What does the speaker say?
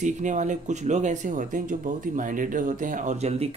सीखने वाले कुछ लोग ऐसे होते हैं जो बहुत ही माइंडेड होते हैं और जल्दी।